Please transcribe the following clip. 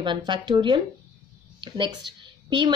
1 factorial. Next, p.